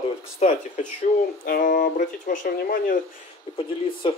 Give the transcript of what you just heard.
Кстати, хочу обратить ваше внимание и поделиться.